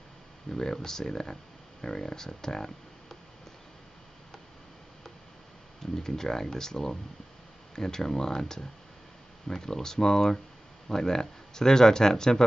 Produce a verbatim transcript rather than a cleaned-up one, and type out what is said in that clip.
You'll be able to see that. There we go. So tap. And you can drag this little interim line to make it a little smaller, like that. So there's our tap tempo.